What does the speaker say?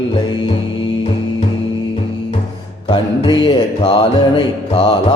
கன்றிய காலனை காலா.